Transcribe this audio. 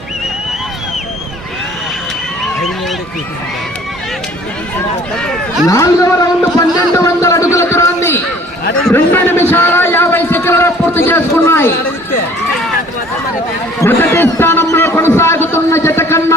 నాలుగవ రౌండ్ 1200 అడుగుల దూరాన్ని 2 నిమిషాల 50 సెకండ్లలో పూర్తి చేసుకున్నాయి. మొదటి స్థానంలో కొనసాగుతున్న జత కన్నా.